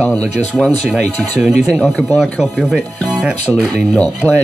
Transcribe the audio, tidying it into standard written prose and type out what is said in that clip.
Chandler just once in '82, and do you think I could buy a copy of it? Absolutely not. Play.